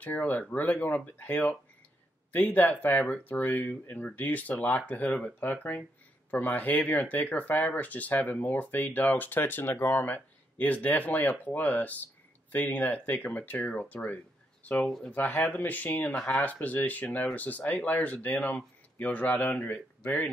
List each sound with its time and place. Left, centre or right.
0.0 s speech: left
16.2 s speech: centre
16.4 s speech: centre